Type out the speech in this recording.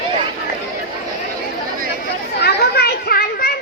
अगं बाई, छान.